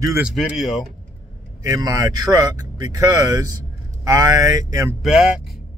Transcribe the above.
Do this video in my truck because I am back.